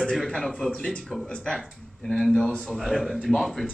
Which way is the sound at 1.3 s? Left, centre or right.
Centre.